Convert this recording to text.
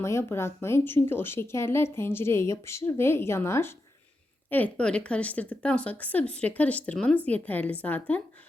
Bırakmayın. Çünkü o şekerler tencereye yapışır ve yanar. Evet, böyle karıştırdıktan sonra kısa bir süre karıştırmanız yeterli zaten.